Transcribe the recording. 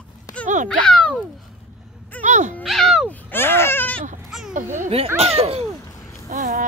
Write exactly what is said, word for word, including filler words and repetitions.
Oh, ow! Oh! Ow! Ah.